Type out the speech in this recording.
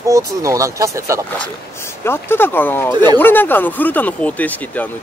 ポーツのなんかキャストやってたか、昔。やってたかな。いや、俺なんか古田の方程式って。